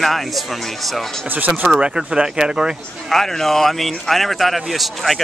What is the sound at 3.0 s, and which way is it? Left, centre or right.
A man's voice, centre.